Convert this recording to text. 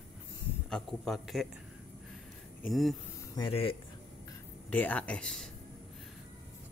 Aku pakai ini merek DAS.